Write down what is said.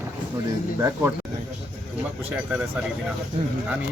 ನೋಡಿ, ಬ್ಯಾಕ್ವರ್ಡ್. ತುಂಬ ಖುಷಿ ಆಗ್ತಾ ಇದೆ ಸರ್ ಈ ದಿನ. ನಾನು.